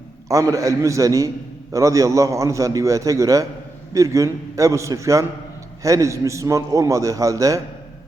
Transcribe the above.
Amr el-Müzeni radıyallahu anh'dan rivayete göre bir gün Ebu Süfyan henüz Müslüman olmadığı halde.